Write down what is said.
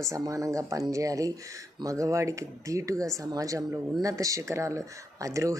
సమానంగా పనిచేయాలి. మగవాడికి ధీటుగా సమాజంలో ఉన్నత శిఖరాలు అధిరోహి.